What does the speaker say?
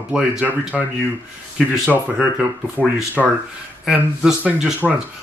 Blades every time you give yourself a haircut before you start, and this thing just runs.